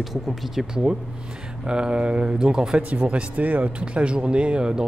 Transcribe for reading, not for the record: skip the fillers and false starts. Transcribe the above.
Trop compliqué pour eux. Donc en fait, ils vont rester toute la journée dans